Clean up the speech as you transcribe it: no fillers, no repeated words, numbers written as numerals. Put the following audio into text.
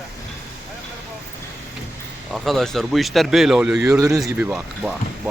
Arkadaşlar bu işler böyle oluyor. Gördüğünüz gibi bak bak.